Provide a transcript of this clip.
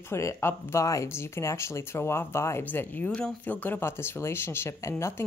Put it up vibes. You can actually throw off vibes that you don't feel good about this relationship and nothing.